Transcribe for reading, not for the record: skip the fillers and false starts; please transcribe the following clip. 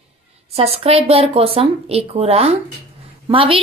Subscriber కోసం ఈ కూర. మా వీడియో.